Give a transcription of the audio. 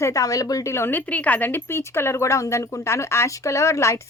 అయితే అవైలబిలిటీలో ఉంది. 3 కాదండి, పీచ్ కలర్ కూడా ఉందనుకుంటాను. Ash colour, light.